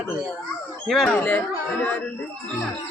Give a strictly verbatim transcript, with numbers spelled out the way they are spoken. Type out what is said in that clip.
നീ വേണോ?